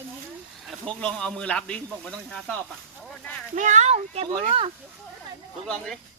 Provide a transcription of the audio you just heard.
ไอ้พวกลองเอามือรับดิบอกไม่ต้องช้าสอบอ่ะ ไม่เอาเจ็บมือ พวกลองดิ